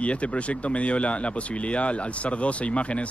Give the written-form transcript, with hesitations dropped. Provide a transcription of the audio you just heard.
Y este proyecto me dio la posibilidad, al ser 12 imágenes.